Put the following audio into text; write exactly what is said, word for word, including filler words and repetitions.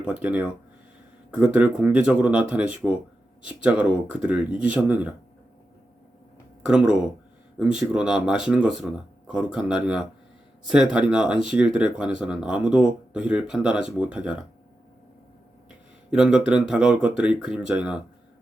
벗겨내어 그것들을 공개적으로 나타내시고 십자가로 그들을 이기셨느니라. 그러므로 음식으로나 마시는 것으로나 거룩한 날이나 새 달이나 안식일들에 관해서는 아무도 너희를 판단하지 못하게 하라. 이런 것들은 다가올 것들의 그림자이나.